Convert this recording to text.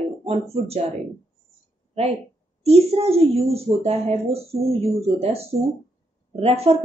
हूँ, on foot जा रही हूँ, राइट। तीसरा जो यूज होता है वो सूम यूज होता है। सू रेफर।